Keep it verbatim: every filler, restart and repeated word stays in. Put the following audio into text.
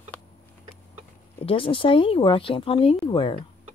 It doesn't say anywhere. I can't find it anywhere.